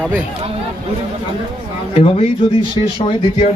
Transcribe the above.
এভাবেই যদি শেষ হয় দ্বিতীয়।